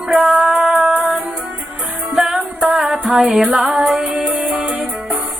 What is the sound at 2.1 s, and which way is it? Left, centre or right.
Music, centre.